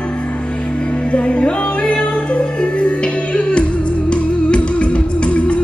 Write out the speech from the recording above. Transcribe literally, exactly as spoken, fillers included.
And I know you'll do.